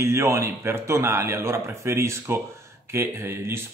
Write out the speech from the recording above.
Milioni per Tonali, allora preferisco che gli